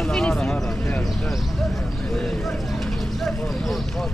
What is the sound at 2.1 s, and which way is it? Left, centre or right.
Speech, centre.